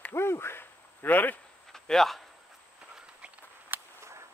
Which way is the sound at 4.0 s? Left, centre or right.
Right.